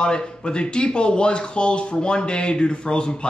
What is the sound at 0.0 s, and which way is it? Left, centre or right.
Speech, left.